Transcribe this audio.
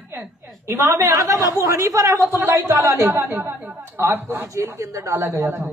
इमाम आज़म अबू हनीफा रहमतुल्लाहि ताला अलैह, आपको भी जेल के अंदर डाला गया था।